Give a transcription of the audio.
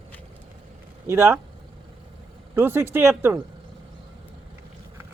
ఇదా? 260 చెప్తుండు.